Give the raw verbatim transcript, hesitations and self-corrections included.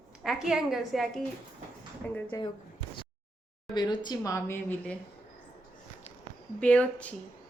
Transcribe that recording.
একই অ্যাঙ্গেল, সে একই অ্যাঙ্গেল, যাই হোক। বেরোচ্ছি মা মেয়ে মিলে। বেরোচ্ছি।